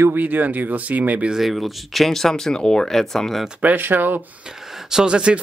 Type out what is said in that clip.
Video and you will see maybe they will change something or add something special. So that's it.